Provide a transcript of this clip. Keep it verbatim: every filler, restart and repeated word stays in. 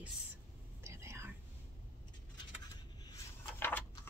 There they are.